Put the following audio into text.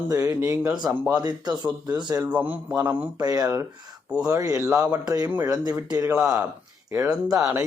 நீங்கள் சம்பாதித்த சொத்து, செல்வம், பணம், பெயர், புகழ் எல்லாவற்றையும் இழந்துவிட்டீர்களா? இழந்த